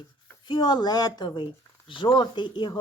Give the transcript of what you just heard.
фіолетовий, жовтий і